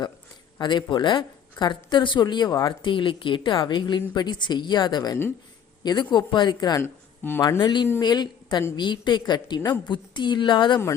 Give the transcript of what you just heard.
அதே போல் கர்த்தர் சொல்லிய வார்த்தைகளை கேட்டு அவைகளின்படி செய்யாதவன் எதுக்கு ஒப்பா இருக்கிறான்? மணலின் மேல் தன் வீட்டை கட்டின புத்தி இல்லாத.